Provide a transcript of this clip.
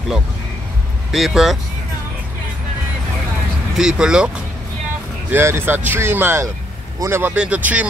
Look. People look. Yeah, this is a 3 Mile. Who never been to 3